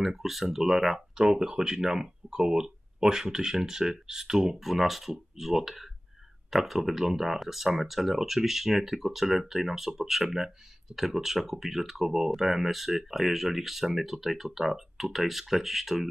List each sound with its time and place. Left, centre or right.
0.0 s speech: centre